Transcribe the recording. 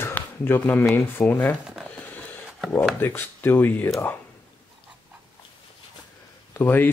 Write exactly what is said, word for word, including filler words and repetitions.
जो अपना main phone है वो आप देख सकते हो, ये रहा। तो भाई।